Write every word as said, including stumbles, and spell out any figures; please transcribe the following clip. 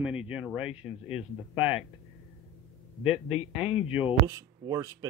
Many generations is the fact that the angels were specific.